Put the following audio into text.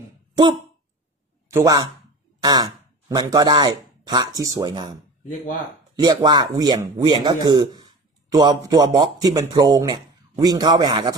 ปุ๊บ ถูกป่ะ มันก็ได้พระที่สวยงาม เรียกว่า เวียงก็คือ ตัวบล็อกที่เป็นโพรงเนี่ยวิ่งเข้าไปหากระ